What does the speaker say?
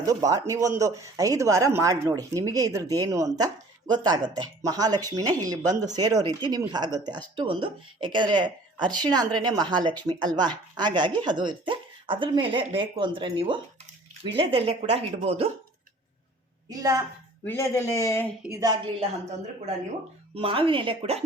ಅದು ನೀವೊಂದು 5 ವಾರ ಮಾಡಿ ನೋಡಿ, ನಿಮಗೆ ಇದ್ರದ್ದೇನು ಅಂತ ಗೊತ್ತಾಗುತ್ತೆ. ಮಹಾಲಕ್ಷ್ಮಿನೇ ಇಲ್ಲಿ ಬಂದು ಸೇರೋ ರೀತಿ ನಿಮ್ಗೆ ಆಗುತ್ತೆ ಅಷ್ಟು ಒಂದು. ಯಾಕೆಂದರೆ ಅರಿಶಿಣ ಅಂದ್ರೇ ಮಹಾಲಕ್ಷ್ಮಿ ಅಲ್ವಾ, ಹಾಗಾಗಿ ಅದು ಇರುತ್ತೆ. ಅದ್ರ ಮೇಲೆ ಬೇಕು ಅಂದರೆ ನೀವು ವೀಳ್ಯದೆಲೆ ಕೂಡ ಇಡ್ಬೋದು. ಇಲ್ಲ ವೀಳ್ಯದೆಲೆ ಇದಾಗಲಿಲ್ಲ ಅಂತಂದರೂ ಕೂಡ ನೀವು ಮಾವಿನ ಎಲೆ ಕೂಡ.